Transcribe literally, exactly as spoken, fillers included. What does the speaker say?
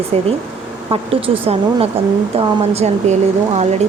చేసేది. పట్టు చూసాను, నాకు అంత మంచిగా అనిపించలేదు ఆల్రెడీ.